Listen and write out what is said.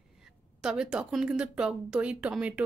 তবে তখন কিন্তু টক দই, টমেটো।